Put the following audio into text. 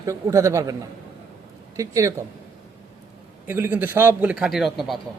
উঠাতে পারবেন না, ঠিক এরকম। এগুলি কিন্তু সবগুলি খাঁটি রত্ন পাথর।